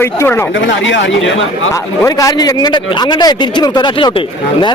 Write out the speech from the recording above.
ഒഴിച്ചു വിടണോ? ഒരു കാര്യം ചെയ്യ്, അങ്ങോട്ട് തിരിച്ചു നിർത്തും. ഒരൊറ്റ ചോട്ട്. നേരെ.